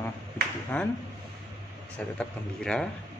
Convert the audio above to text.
Puji Tuhan, saya tetap gembira.